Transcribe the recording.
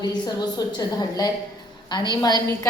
सर्व स्वच्छ झाडलाय आणि मी.